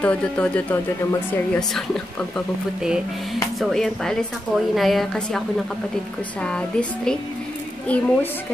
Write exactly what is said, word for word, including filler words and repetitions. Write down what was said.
Todo, todo, todo na magseryoso ng pagpapaputi. So, ayan, paalis ako. Hinaya kasi ako ng kapatid ko sa district, Imus.